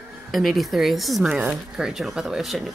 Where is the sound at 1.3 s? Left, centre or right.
Right.